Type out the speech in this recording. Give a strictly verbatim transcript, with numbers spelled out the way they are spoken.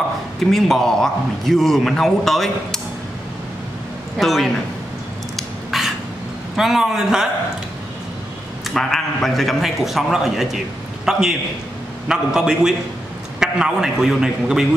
Cái miếng bò mà vừa mình nấu tới tươi nè, nó ngon như thế. Bạn ăn bạn sẽ cảm thấy cuộc sống rất là dễ chịu. Tất nhiên nó cũng có bí quyết, cách nấu này của Yuni cũng có bí quyết.